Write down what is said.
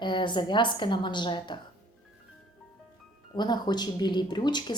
зав'язки на манжетах. Вона хоче білі брючки.